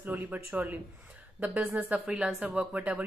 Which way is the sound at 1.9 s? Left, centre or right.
Right.